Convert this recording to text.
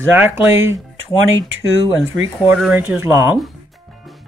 Exactly 22 3/4 inches long.